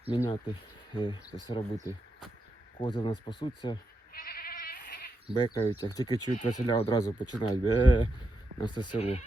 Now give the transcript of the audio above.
Міняти, це все робити. Кози в нас пасуться, бекають, як тільки чують Василя, одразу починають бе на все село.